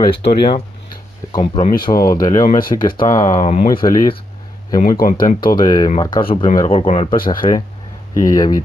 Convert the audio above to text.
La historia, el compromiso de Leo Messi, que está muy feliz y muy contento de marcar su primer gol con el PSG y evitar.